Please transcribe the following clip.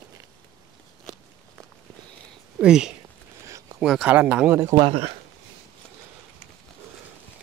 Ui, cũng khá là nắng rồi đấy các bác ạ.